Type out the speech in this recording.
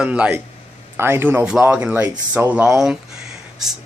Like, I ain't do no vlog in like so long.